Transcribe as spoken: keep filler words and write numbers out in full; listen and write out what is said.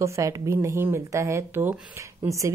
Fat भी नहीं मिलता है, तो इनसे।